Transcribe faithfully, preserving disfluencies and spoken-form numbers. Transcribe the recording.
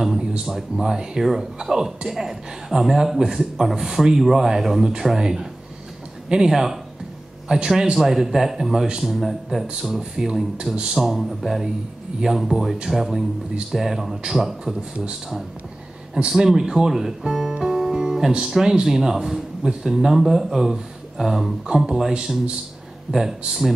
And he was like my hero. Oh, Dad, I'm out with on a free ride on the train. Anyhow, I translated that emotion and that, that sort of feeling to a song about a young boy travelling with his dad on a truck for the first time. And Slim recorded it. And strangely enough, with the number of um, compilations that Slim